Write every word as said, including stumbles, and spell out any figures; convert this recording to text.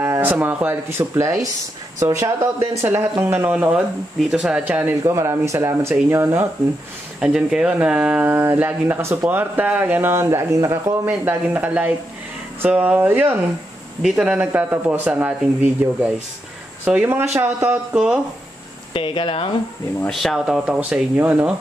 Sa mga quality supplies. So, shoutout din sa lahat ng nanonood dito sa channel ko. Maraming salamat sa inyo, no? Andyan kayo na laging nakasuporta, ganon, laging naka-comment, laging naka-like. So, yun. Dito na nagtatapos ang ating video, guys. So, yung mga shoutout ko, teka lang, may mga shoutout ako sa inyo, no?